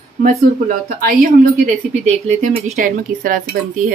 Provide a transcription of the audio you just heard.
मसूर पुलाव। तो आइए हम लोग की रेसिपी देख लेते हैं मेरी स्टाइल में किस तरह से बनती है।